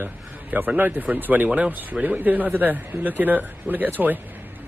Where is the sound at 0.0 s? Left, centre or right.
Right.